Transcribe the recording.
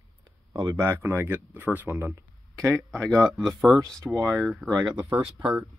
I'll be back when I get the first one done. Okay, I got the first wire, or I got the first part.